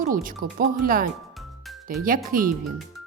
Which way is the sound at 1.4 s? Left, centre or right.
Centre.